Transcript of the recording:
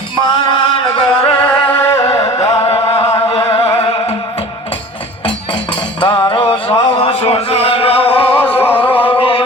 મારા નગર તારો સૌ સોનાનો.